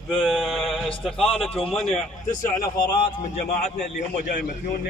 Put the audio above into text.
باستقالة ومنع 9 نفرات من جماعتنا اللي هم جاي يمثلوننا.